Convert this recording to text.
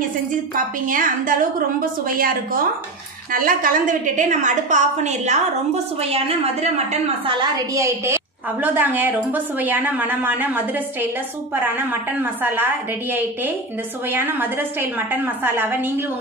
செஞ்சு பார்ப்பீங்க, அந்த அளவுக்கு ரொம்ப சுவையாக இருக்கும். நல்லா கலந்து விட்டுட்டு நம்ம அடுப்பை ஆஃப் பண்ணிடலாம். ரொம்ப சுவையான மதுரை மட்டன் மசாலா ரெடி ஆயிட்டு. அவ்வளோதாங்க, ரொம்ப சுவையான மணமான மதுரை ஸ்டைலில் சூப்பரான மட்டன் மசாலா ரெடி ஆயிட்டு. இந்த சுவையான மதுரை ஸ்டைல் மட்டன் மசாலாவை நீங்களும்